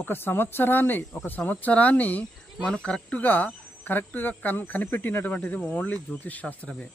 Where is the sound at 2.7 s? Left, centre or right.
Centre.